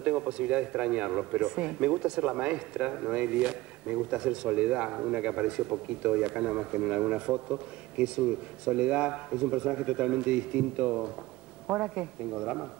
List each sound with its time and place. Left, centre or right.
0.0 s a man's voice: right